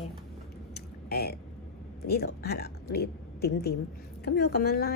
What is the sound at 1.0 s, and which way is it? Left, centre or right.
A woman's voice, left.